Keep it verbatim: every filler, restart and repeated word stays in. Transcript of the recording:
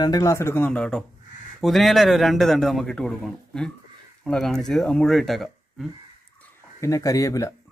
രണ്ട് ഗ്ലാസ് എടുക്കുന്നുണ്ട് കേട്ടോ. പുതിനയില രണ്ട് തണ്ട് നമുക്ക് ഇട്ട് കൊടുക്കണം. നമ്മളെ കാണിച്ചത് ആ മുഴുവൻ ഇട്ടേക്കാം. പിന്നെ കരിവേപ്പില.